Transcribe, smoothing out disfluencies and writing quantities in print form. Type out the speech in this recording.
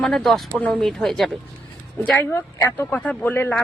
মানে 10-15 মিনিট হয়ে যাবে। যাই হোক, এত কথা বলে লাভ।